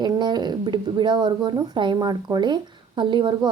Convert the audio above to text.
ಎಣ್ಣೆ ಬಿಡೋವರೆಗೂ ಫ್ರೈ ಮಾಡ್ಕೊಳ್ಳಿ. ಅಲ್ಲಿವರೆಗೂ.